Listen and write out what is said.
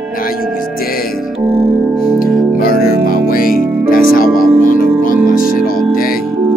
Now you is dead. Murder my way, that's how I wanna run my shit all day.